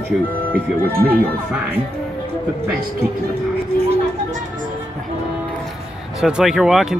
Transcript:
You if you're with me or Fang, but best keep to the path. So it's like you're walking